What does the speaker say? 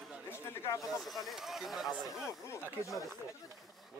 انت اللي قاعد بطبق عليه. أكيد ما قصرت. روح روح. أكيد ما قصرت.